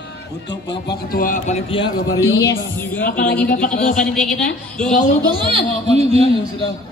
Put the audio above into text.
Untuk Bapak Ketua Panitia, Bapak Rio, yes. Juga, apalagi Bapak Ketua Panitia kita, gaul banget. Semua panitia yang sudah.